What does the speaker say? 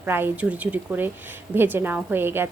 প্রায় ঝুরি ঝুরি করে ভেজে নেওয়া হয়ে গেছে।